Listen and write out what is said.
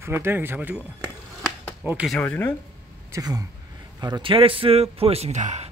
그럴 때는 여기 잡아주고 오케이 잡아주는 제품 바로 TRX4였습니다.